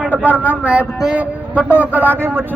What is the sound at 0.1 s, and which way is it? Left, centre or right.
A man's voice, right.